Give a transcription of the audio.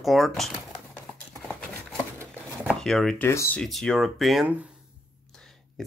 Cord. Here it is, it's European. It